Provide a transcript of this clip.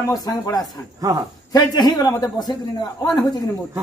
ମୋର୍ ସାଙ୍ଗ, ବଡ଼ା ସାଙ୍ଗ। ହଁ, ହଁ। ସେ ଚେହିଁ ଗଲା, ମତେ ବସେଇକରି ନେବା, ଅନ୍ ହଉଛେ କି ନି ମୋର୍।